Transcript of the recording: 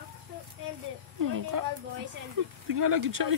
And morning all boys and Tingala gid siya.